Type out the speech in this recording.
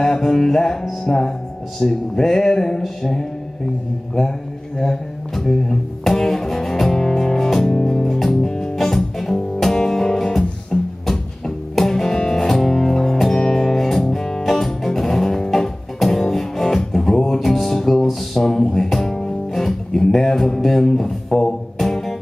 Happened last night, a cigarette and a champagne glass. The road used to go somewhere you've never been before.